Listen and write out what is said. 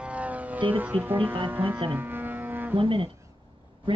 David speed 45.7. 1 minute.